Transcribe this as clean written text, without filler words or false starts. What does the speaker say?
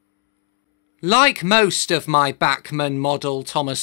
Like most of my Bachmann model Thomas